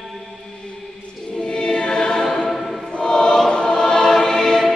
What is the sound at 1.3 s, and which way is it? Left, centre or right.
Choir, left.